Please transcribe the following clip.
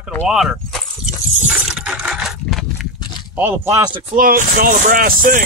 Of water. All the plastic floats, all the brass sinks.